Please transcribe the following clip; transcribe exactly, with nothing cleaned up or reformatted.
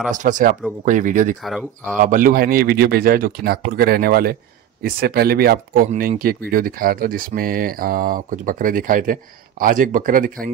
महाराष्ट्र से आप लोगों को ये वीडियो दिखा रहा हूँ। बल्लू भाई ने ये वीडियो भेजा है जो कि नागपुर के रहने वाले। इससे पहले भी आपको हमने इनकी एक वीडियो दिखाया था जिसमें आ, कुछ बकरे दिखाए थे। आज एक बकरा दिखाएंगे।